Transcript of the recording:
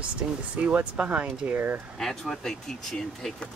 Interesting to see what's behind here. That's what they teach you in Take a